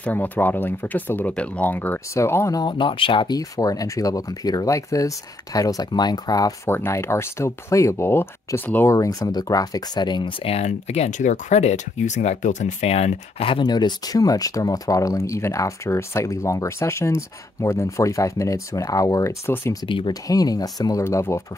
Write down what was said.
Thermal throttling for just a little bit longer. So all in all, not shabby for an entry-level computer like this. Titles like Minecraft, Fortnite are still playable, just lowering some of the graphic settings. And again, to their credit, using that built-in fan, I haven't noticed too much thermal throttling even after slightly longer sessions, more than 45 minutes to an hour. It still seems to be retaining a similar level of